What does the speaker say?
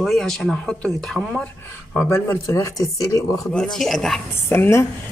شوية عشان احطه يتحمر عقبال ما الفراخ تتسلق واخد منها. قدحت السمنة.